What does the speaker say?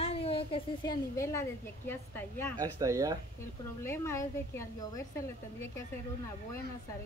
Digo yo que sí se anivela desde aquí hasta allá. Hasta allá. El problema es de que al llover se le tendría que hacer una buena salida.